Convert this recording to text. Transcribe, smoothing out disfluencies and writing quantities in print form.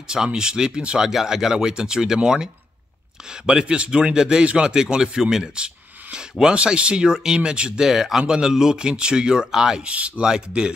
I'm sleeping, so I gotta wait until in the morning. But if it's during the day, it's gonna take only a few minutes. Once I see your image there, I'm gonna look into your eyes like this.